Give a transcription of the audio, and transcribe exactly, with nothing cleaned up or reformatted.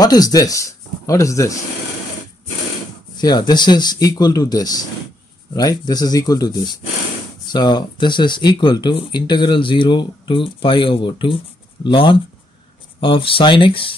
What is this? What is this? So yeah, this is equal to this, right? This is equal to this. So this is equal to integral zero to pi over two ln of sin x.